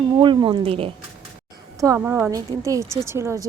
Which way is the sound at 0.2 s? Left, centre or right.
Centre.